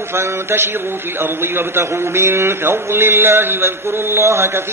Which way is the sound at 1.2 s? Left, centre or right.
Right.